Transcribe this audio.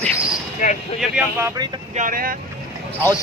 ये अभी हम बाबरी तक जा रहे हैं। आओ।